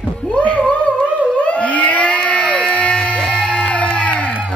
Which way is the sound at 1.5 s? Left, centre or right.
Left.